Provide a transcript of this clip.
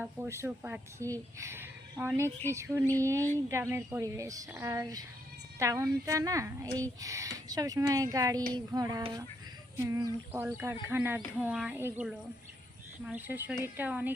পশু পাখি অনেক কিছু নিয়েই গ্রামের পরিবেশ। আর টাউনটা না এই সবসময় গাড়ি ঘোড়া, কলকারখানার ধোঁয়া, এগুলো মানুষের শরীরটা অনেক।